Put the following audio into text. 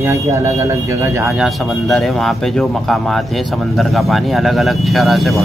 दुनिया की अलग अलग जगह जहाँ जहाँ समंदर है वहाँ पे जो मकामात है, समंदर का पानी अलग अलग शरह से।